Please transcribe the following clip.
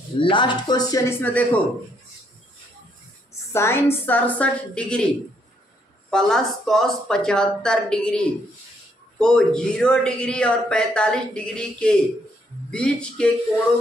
Last question इसमें देखो, sign 67 degree plus cos 75 degree को 0 डिग्री और 45 डिग्री के बीच के कोणों।